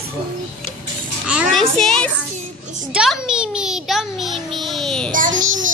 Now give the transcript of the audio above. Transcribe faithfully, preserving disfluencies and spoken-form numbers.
This is Domimi, Domimi. Domimi.